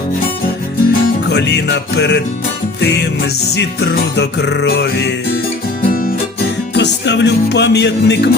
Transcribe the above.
Коліна перед тим зітру до крові. Поставлю пам'ятник.